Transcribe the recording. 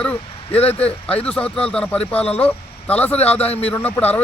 ఏదైతే 5 సంవత్సరాలు తన పరిపాలనలో తలసరి ఆదాయం మీరున్నప్పుడు 60